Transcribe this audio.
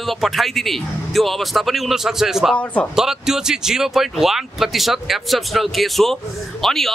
पठाइदिने त्यो अवस्था पनि हुन सक्छ यसमा। तर त्यो चाहिँ 0.1% एक्सेप्सनल केस हो। अनि।